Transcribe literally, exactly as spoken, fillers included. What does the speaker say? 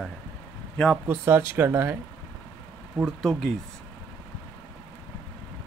है। यहाँ आपको सर्च करना है पुर्तगीज़।